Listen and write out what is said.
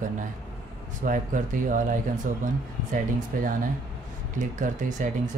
करना है। स्वाइप करते ही all icons open, settings पे जाना है। क्लिक करते ही सेटिंग्स।